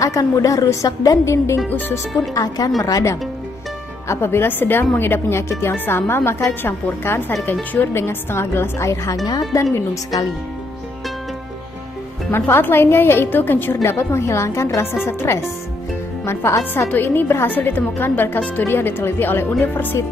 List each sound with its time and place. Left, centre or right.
0.0 s a woman's voice: left
1.7 s a woman's voice: left
2.3 s a woman's voice: left
4.1 s a woman's voice: left
12.3 s a woman's voice: left